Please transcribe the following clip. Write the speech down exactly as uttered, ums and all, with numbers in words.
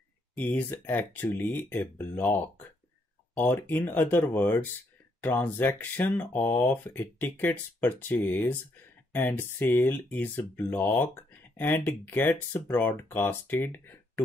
is actually a block, or in other words, transaction of a ticket's purchase and sale is block and gets broadcasted.